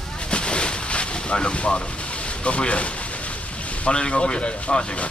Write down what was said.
来200了，阁几个？反正你阁几个？啊，一个。